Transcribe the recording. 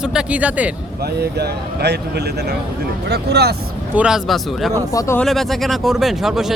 বাছুরটা কি জাতের? ভাই একটু বললে দেন, আমি বুঝিনি। ওটা কুরাস। কোরাস বাছুর। এখন কত হলে বেচা কেনা করবেন সর্বশেষ?